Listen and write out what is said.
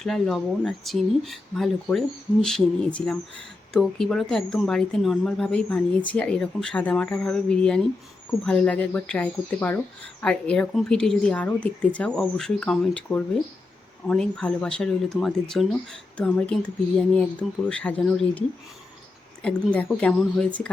লবণ আর চিনি ভালো করে মিশিয়ে নিয়েছিলাম। তো কী বলতো, একদম বাড়িতে নর্মালভাবেই বানিয়েছি। আর এরকম সাদামাটাভাবে বিরিয়ানি খুব ভালো লাগে, একবার ট্রাই করতে পারো। আর এরকম ভিডিও যদি আরও দেখতে চাও অবশ্যই কমেন্ট করবে। অনেক ভালোবাসা রইল তোমাদের জন্য। তো আমার কিন্তু বিরিয়ানি একদম পুরো সাজানো রেডি, একদম দেখো কেমন হয়েছে।